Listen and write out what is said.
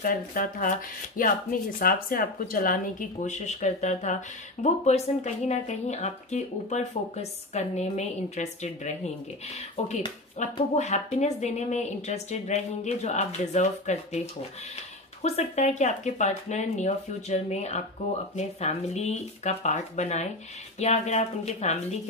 करता था या अपने हिसाब से आपको चलाने की कोशिश करता था, वो पर्सन कहीं ना कहीं आपके ऊपर फोकस करने में इंटरेस्टेड रहेंगे। ओके, आपको वो हैप्पीनेस देने में इंटरेस्टेड रहेंगे जो आप डिजर्व करते हो। हो सकता है कि आपके partner near future में आपको अपने फैमिली का पार्ट बनाएं, या अगर आप उनके फैमिली के